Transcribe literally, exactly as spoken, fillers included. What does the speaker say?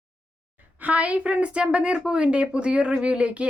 Hi friends, ചെമ്പനീർ പൂവിന്റെ പുതിയൊരു റിവ്യൂയിലേക്ക്.